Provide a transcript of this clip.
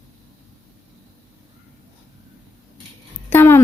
Tamam.